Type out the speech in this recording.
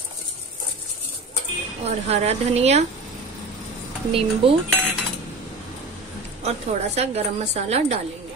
और हरा धनिया, नींबू और थोड़ा सा गरम मसाला डालेंगे।